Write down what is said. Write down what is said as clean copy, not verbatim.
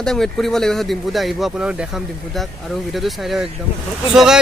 Time wait কৰিব লাগিব, ডিম্পুদা আহিব, আপোনালোক দেখাম ডিম্পুদাক আৰু ভিডিঅ'টো চাই থাকক একদম। চ'।